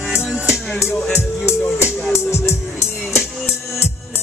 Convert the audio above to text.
One time. Hey, yo, L, you know you got the lyrics. Yeah.